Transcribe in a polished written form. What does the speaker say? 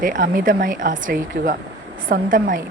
അമിതമായി ആശ്രയിക്കുക. സ്വന്തമായി.